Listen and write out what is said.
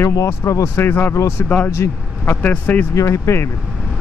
Eu mostro para vocês a velocidade até 6.000 RPM.